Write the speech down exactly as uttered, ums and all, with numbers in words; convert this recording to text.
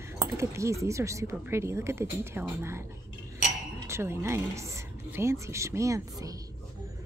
Look at these. These are super pretty. Look at the detail on that. It's really nice. Fancy schmancy.